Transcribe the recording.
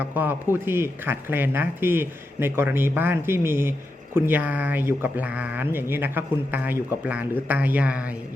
แล้วก็ผู้ที่ขาดแคลนนะที่ในกรณีบ้านที่มีคุณยายอยู่กับหลานอย่างนี้นะคะคุณตาอยู่กับหลานหรือตายาย